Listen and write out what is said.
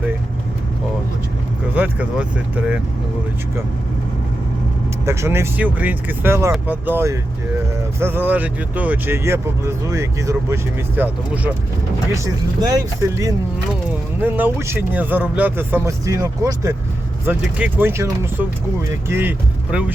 От. Козацька 23, вуличка. Так що не всі українські села падають. Все залежить від того, чи є поблизу якісь робочі місця. Тому що більшість людей в селі, ну, не научені заробляти самостійно кошти завдяки конченому совку, який.